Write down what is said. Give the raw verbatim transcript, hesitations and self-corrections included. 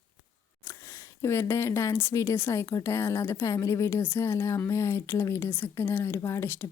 ഇവരുടെ dance videos ആയിക്കോട്ടെ, അല്ലാതെ ഫാമിലി വീഡിയോസ്, അല്ല അമ്മയായിട്ടുള്ള വീഡിയോസൊക്കെ ഞാൻ ഒരുപാട് ഇഷ്ടപ്പെടും.